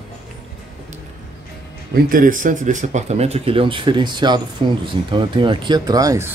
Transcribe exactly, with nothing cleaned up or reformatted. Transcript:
O interessante desse apartamento é que ele é um diferenciado fundos, então eu tenho aqui atrás.